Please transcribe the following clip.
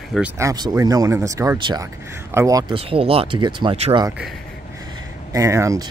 There's absolutely no one in this guard shack. I walked this whole lot to get to my truck, and